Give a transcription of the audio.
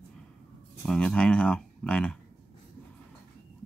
Bạn có thấy không? Đây nè.